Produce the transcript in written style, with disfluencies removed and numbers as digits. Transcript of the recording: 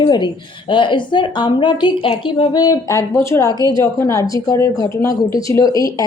একেবারেই। স্যার, আমরা ঠিক একইভাবে এক বছর আগে যখন আরজিকরের ঘটনা ঘটেছিল, এই।